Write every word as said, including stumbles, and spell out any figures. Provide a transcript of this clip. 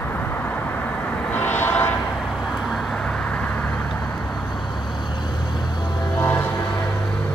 (no speech)